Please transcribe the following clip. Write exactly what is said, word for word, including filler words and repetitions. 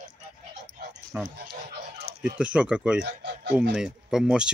Вон. Петушок какой умный помощник.